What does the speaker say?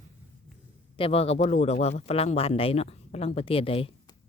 แต่ว่าก็บ่รู้ดอกว่าฝรั่งบ้านใดเนาะฝรั่งประเทศใด